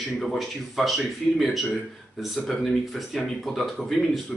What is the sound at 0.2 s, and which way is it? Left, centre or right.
Speech, centre.